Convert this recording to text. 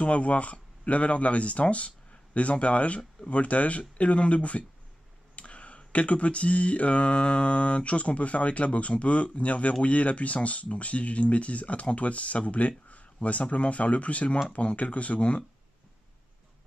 On va voir la valeur de la résistance, les ampérages, voltage et le nombre de bouffées. Quelques petites choses qu'on peut faire avec la box. On peut venir verrouiller la puissance. Donc si je dis une bêtise, à 30 watts, ça vous plaît. On va simplement faire le plus et le moins pendant quelques secondes.